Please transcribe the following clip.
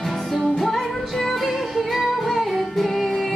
So why don't you be here with me?